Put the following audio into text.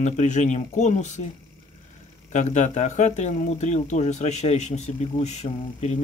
Напряжением конусы. Когда-то Ахатрин мудрил тоже с вращающимся бегущим.